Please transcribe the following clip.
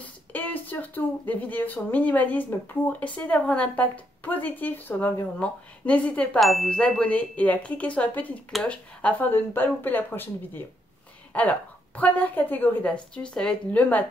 Et surtout des vidéos sur le minimalisme pour essayer d'avoir un impact positif sur l'environnement, n'hésitez pas à vous abonner et à cliquer sur la petite cloche afin de ne pas louper la prochaine vidéo. Alors, première catégorie d'astuces, ça va être le matin.